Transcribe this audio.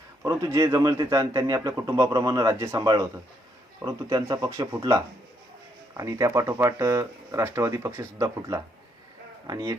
परंतु जे जमेल ते त्यांनी आपल्या कुटुंबाप्रमाणे राज्य सांभाळलं होतं. परंतु त्यांचा पक्ष फुटला आणि त्यापाठोपाठ राष्ट्रवादी पक्षसुद्धा फुटला आणि एक.